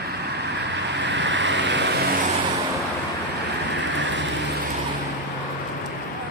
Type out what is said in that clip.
(no speech)